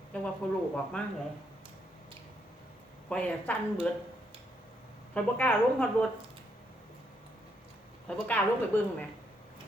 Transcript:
จังว่าพอลูกออกมาเหรอ ข่อยอะสั่นเบิด ข่อยบ่กล้าลงฮอดรถ ข่อยบ่กล้าลงไปเบิ่งแหม